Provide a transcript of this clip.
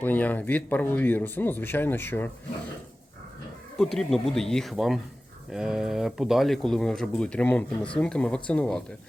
Від парвовірусу. Ну, звичайно, що потрібно буде їх вам подалі, коли вони вже будуть ремонтними свинками, вакцинувати.